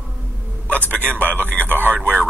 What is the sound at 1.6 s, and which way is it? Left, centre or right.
Speech, right.